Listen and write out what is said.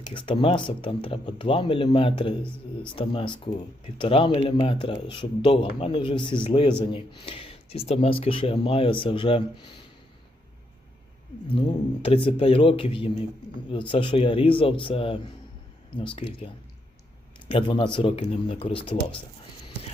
Таких стамесок, там треба 2 мм стамеску, 1,5 мм, щоб довго. У мене вже всі злизані. Ці стамески, що я маю, це вже, ну, 35 років їм. І це, що я різав, це, ну, скільки? Я 12 років ним не користувався.